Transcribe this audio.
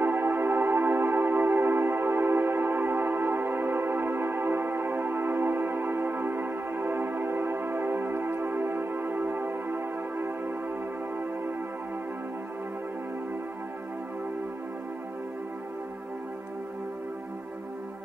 (no speech)